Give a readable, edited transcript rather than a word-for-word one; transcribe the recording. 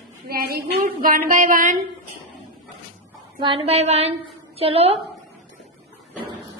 Very good. One by one. One by one. Chalo.